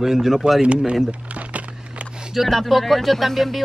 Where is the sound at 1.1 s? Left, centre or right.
Right.